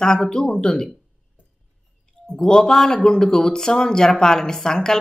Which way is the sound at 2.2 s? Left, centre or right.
Left.